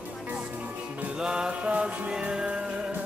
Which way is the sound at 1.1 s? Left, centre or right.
Right.